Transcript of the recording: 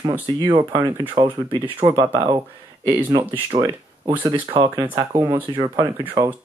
Monster your opponent controls would be destroyed by battle. It is not destroyed. Also, this card can attack all monsters your opponent controls.